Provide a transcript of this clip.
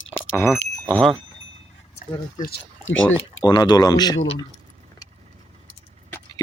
Aha, aha. Evet, geç. Bu şey Ona dolamış. oraya dolandı.